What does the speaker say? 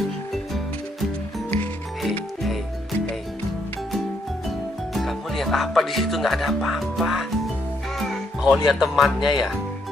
Hei, hei, hei. Kamu lihat apa di situ? Nggak ada apa-apa. Oh, lihat temannya ya?